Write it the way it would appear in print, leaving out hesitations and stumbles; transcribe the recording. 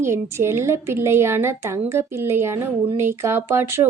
என் செல்ல பிள்ளையான தங்க பிள்ளையான உன்னை காப்பாற்ற.